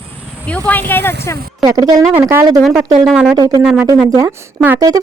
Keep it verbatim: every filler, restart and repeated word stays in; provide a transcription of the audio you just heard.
View పాయింట్కి అయితే వచ్చాం. ఎక్కడికి వెళ్ళినా వెనకాల దువ్వెన పట్టుకెళ్ళడం అలవాటు అయిపోయింది అనమాట ఈ మధ్య. మా అక్క అయితే.